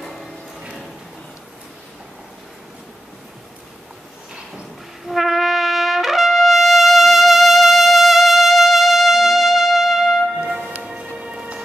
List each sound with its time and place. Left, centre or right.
0.0 s a sound: centre
5.0 s trumpet: centre
10.4 s music: centre